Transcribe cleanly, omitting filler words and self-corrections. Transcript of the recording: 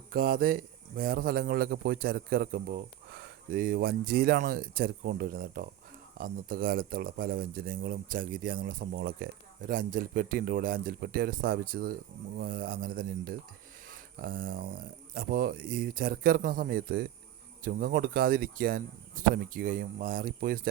കൊടുക്കാതെ വേറെ സ്ഥലങ്ങളിലൊക്കെ പോയി ചരക്ക് ഇറക്കുമ്പോൾ ഈ വഞ്ചിയിലാണ് ചരക്ക് കൊണ്ടുവരുന്നത് കേട്ടോ. അന്നത്തെ കാലത്തുള്ള പല വഞ്ചനങ്ങളും ചകിരി അങ്ങനെയുള്ള സംഭവങ്ങളൊക്കെ. ഒരു അഞ്ചൽപ്പെട്ടി ഉണ്ട് ഇവിടെ. അഞ്ചൽപ്പെട്ടി അവർ സ്ഥാപിച്ചത് അങ്ങനെ തന്നെ ഉണ്ട്. അപ്പോൾ ഈ ചരക്ക് ഇറക്കുന്ന സമയത്ത് ചുങ്കം കൊടുക്കാതിരിക്കാൻ ശ്രമിക്കുകയും മാറിപ്പോയി.